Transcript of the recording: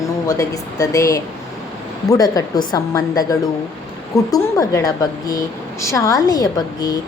ಒದಗಿಸ್ತದೆ. ಬುಡಕಟ್ಟು ಸಂಬಂಧಗಳು, ಕುಟುಂಬಗಳ ಬಗ್ಗೆ, ಶಾಲೆಯ ಬಗ್ಗೆ.